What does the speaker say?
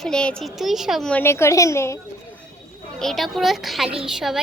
ভুলে গেছি, তুই সব মনে করে নে। এটা পুরো খালি, সবাই।